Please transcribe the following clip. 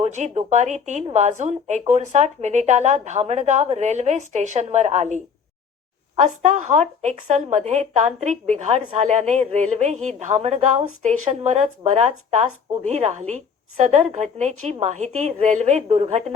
रोजी दुपारी 3 वाजून 59 मिनिटाला धामणगाव रेल्वे स्टेशनवर आली असता हॉट एक्सलमध्ये तांत्रिक बिघाड झाल्याने रेल्वे ही धामणगाव स्टेशनवरच बराच तास उभी राहिली. सदर घटनेची माहिती रेल्वे दुर्घटना.